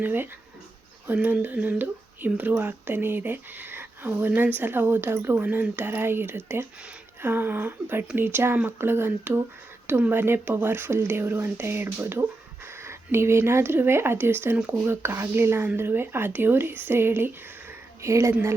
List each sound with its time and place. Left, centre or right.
0.0 s speech: right
9.9 s speech: right
10.2 s speech: right